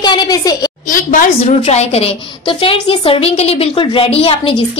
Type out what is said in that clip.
कहने पे इसे एक बार जरूर ट्राई करें। तो फ्रेंड्स, ये सर्विंग के लिए बिल्कुल रेडी है। आपने जिसके